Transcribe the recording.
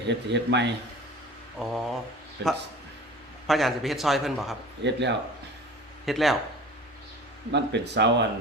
เฮ็ดใหม่ อ๋อ พระอาจารย์สิไปเฮ็ดซอยเพิ่นบ่ครับ เฮ็ดแล้ว เฮ็ดแล้ว มันเป็นเสาอัน